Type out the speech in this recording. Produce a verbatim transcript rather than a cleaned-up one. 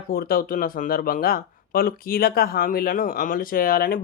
పూర్తవుతున్న సందర్భంగా పలు కీలక హామీలను అమలు చేయాలని.